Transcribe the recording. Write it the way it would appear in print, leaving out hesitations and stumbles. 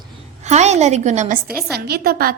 Hi, ಎಲ್ಲರಿಗೂ ನಮಸ್ತೆ. ಸಂಗೀತ.